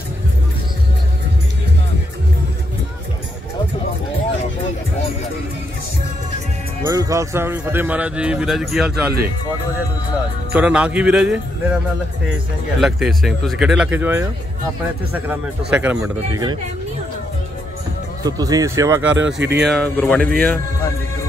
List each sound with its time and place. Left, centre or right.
6.9 s speech: centre
10.5 s speech: centre
12.8 s speech: centre
18.2 s speech: centre
19.1 s speech: right
19.8 s speech: centre